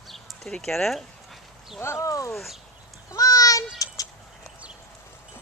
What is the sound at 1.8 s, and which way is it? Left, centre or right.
Speech, left.